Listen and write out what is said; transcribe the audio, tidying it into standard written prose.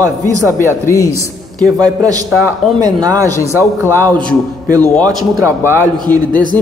Avisa a Beatriz que vai prestar homenagens ao Cláudio pelo ótimo trabalho que ele desempenhou.